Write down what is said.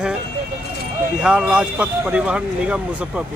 है बिहार राजपथ परिवहन निगम मुजफ्फरपुर।